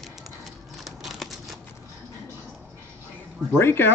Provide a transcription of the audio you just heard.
Breakout.